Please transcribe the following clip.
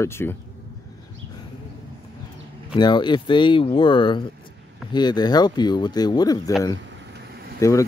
You. Now, if they were here to help you, what they would have done, they would have